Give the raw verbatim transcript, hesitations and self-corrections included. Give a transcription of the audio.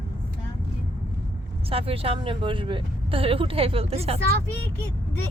সাফির সামনে বসবে, তাহলে উঠাই ফেলতে চাচ্ছে। Safi, the